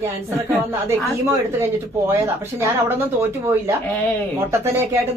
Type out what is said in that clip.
Cancer ഒക്കെ വന്ന് അതെ കീമോ എടുത്തു കഴിഞ്ഞിട്ട് പോയതാ. പക്ഷെ ഞാൻ അവിടെ ഒന്നും തോറ്റുപോയില്ല. മൊട്ടത്തലയൊക്കെ ആയിട്ട്.